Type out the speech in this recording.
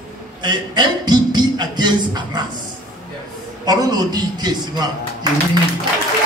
Ɛyɛ NPP against Anas. Ɔno na odi case no a yɛwu ni.